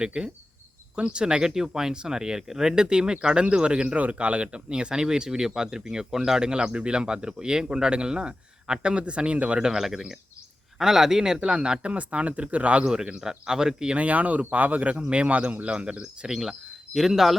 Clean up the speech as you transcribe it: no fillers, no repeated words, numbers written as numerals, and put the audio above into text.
இருக்குது, கொஞ்சம் நெகட்டிவ் பாயிண்ட்ஸும் நிறைய இருக்குது. ரெண்டுத்தையுமே கடந்து வருகின்ற ஒரு காலகட்டம். நீங்கள் சனி பயிற்சி வீடியோ பார்த்துருப்பீங்க, கொண்டாடுங்கள் அப்படி இப்படிலாம் பார்த்துருப்போம். ஏன் கொண்டாடுங்கள்னா, அட்டமத்து சனி இந்த வருடம் விலகுதுங்க. ஆனால் அதே நேரத்தில் அந்த அட்டம ஸ்தானத்திற்கு ராகு வருகின்றார். அவருக்கு இணையான ஒரு பாவ கிரகம் மே மாதம் உள்ளே வந்துடுது. சரிங்களா? இருந்தாலும்